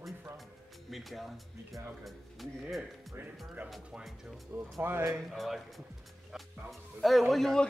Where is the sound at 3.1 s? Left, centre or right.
Right.